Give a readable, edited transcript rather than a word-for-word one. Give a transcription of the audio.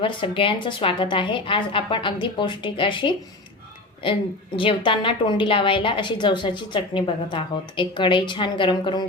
सगळ्यांचं स्वागत आहे. आज आपण अगदी पौष्टिक अशी जेवताना तोंडी लावायला अशी जवसाची चटणी बघत आहोत. एक कढई छान गरम करून.